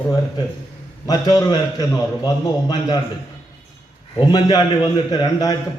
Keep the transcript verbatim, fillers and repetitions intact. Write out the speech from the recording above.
വരട്ടെ, മറ്റോർ വരട്ടെ എന്ന് പറഞ്ഞു. വന്നു ഉമ്മൻചാണ്ടി. ഉമ്മൻചാണ്ടി വന്നിട്ട് രണ്ടായിരത്തി.